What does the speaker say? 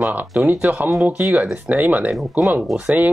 土日の繁忙期以外ですね、今ね、6万5千円。